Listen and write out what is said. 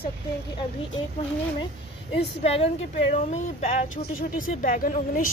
सकते हैं कि अभी एक महीने में इस बैगन के पेड़ों में ये छोटे छोटे से बैगन उगने।